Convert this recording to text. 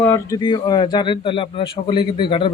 যদি জানেন তাহলে আপনারা সকলেই কিন্তু এই ঘাটের।